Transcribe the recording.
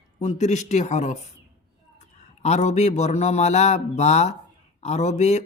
29টি হরফ। আরবি বর্ণমালা বা আরবি।